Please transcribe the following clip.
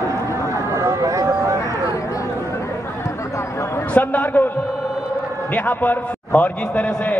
शानदार गोल यहाँ पर। और जिस तरह से।